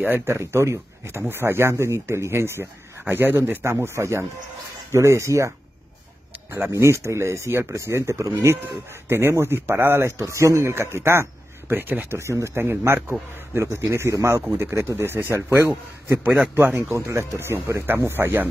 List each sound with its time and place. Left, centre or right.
0.0 s speech: right
6.7 s speech: right
9.1 s speech: right
10.2 s speech: right
12.2 s speech: right